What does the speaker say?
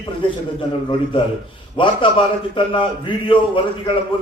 ಪ್ರದೇಶದ ಜನರು ನೋಡಿದ್ದಾರೆ. ವಾರ್ತಾ ಭಾರತಿ ತನ್ನ ವಿಡಿಯೋ ವರದಿಗಳ ಮೂಲಕ.